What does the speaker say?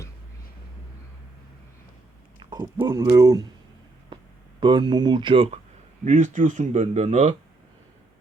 Kaplan Leon. Ben Mumurcak. Ne istiyorsun benden ha?